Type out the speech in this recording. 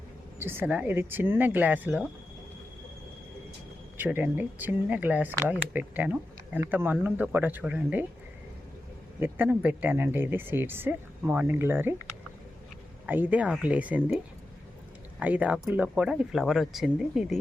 చూసారా, ఇది చిన్న గ్లాసులో చూడండి, చిన్న గ్లాసులో ఇది పెట్టాను. ఎంత మన్నుందో కూడా చూడండి. విత్తనం పెట్టానండి. ఇది seeds morning glory. 5 ఆకులు వేసింది. 5 ఆకుల్లో కూడా ఈ ఫ్లవర్ వచ్చింది. ఇది.